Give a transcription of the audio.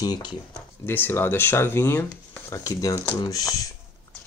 Aqui. Desse lado a chavinha, aqui dentro uns.